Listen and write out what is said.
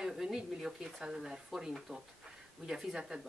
Ő 4 millió 200 ezer forintot ugye fizetett be.